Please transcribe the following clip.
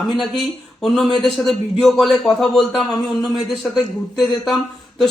আমি নাকি অন্য মেয়েদের সাথে ভিডিও কলে কথা বলতাম, আমি অন্য মেয়েদের সাথে ঘুরতে যেতাম। তো।